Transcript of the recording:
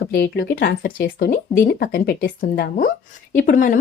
ఒక ప్లేట్లోకి ట్రాన్స్ఫర్ చేసుకొని దీన్ని పక్కన పెట్టేసుకుందాము. ఇప్పుడు మనము